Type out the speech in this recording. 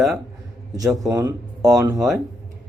যখন অন হয়।